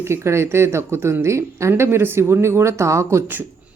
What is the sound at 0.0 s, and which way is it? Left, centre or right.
Speech, right.